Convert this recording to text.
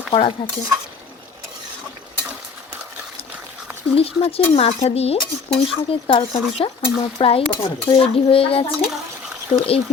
করা থাকে। ইলিশ মাছের মাথা দিয়ে পুঁই শাকের তরকারিটা আমার প্রায় রেডি হয়ে গেছে। তো এই।